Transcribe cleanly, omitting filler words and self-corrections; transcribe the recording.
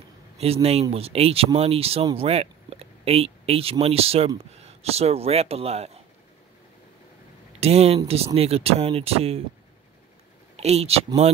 His name was H Money, some rap, H Money Sir Rap-A-Lot. Then this nigga turned into H Money.